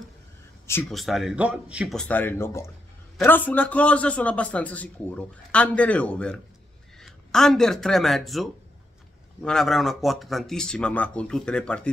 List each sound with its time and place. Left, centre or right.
0.7 s a man's voice: centre